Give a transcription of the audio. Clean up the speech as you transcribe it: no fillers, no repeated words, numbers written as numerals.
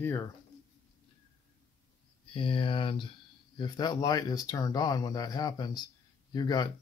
Here. And if that light is turned on when that happens, you've got